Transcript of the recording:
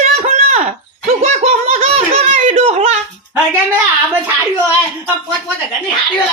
નાખો ને. તું કોઈ કોમમાં તો આવતો નહીં ડોહલા. હગે મેં આ બસ હારીઓ હોય, આ 5-5 હજારની હારીઓ.